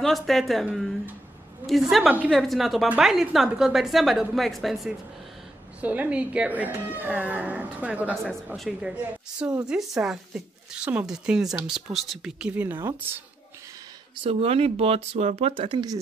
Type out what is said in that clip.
Not start. It's December I'm giving everything out, but I'm buying it now because by December they'll be more expensive. So let me get ready, and when I go downstairs, I'll show you guys. So these are some of the things I'm supposed to be giving out. So we bought, I think this is